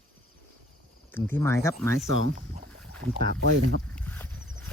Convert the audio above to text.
ถึงที่หมายครับหมายสอง เป็นป่าอ้อยนะครับ